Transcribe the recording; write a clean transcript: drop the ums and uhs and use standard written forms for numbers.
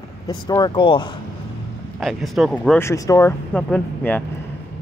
Historical grocery store, something. Yeah.